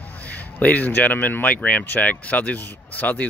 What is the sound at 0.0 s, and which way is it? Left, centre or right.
Speech, centre.